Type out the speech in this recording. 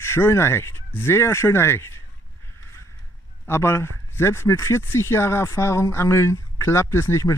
Schöner Hecht, sehr schöner Hecht. Aber selbst mit 40 Jahren Erfahrung angeln klappt es nicht mit.